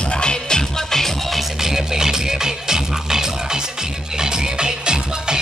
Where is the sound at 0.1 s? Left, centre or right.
Centre.